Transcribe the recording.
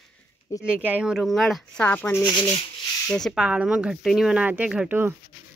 लेके आई हूँ रुंगड़ साफ करने के लिए। जैसे पहाड़ों में घट्टू नहीं बनाते, घटू।